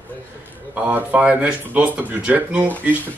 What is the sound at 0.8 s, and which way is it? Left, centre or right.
Speech, right.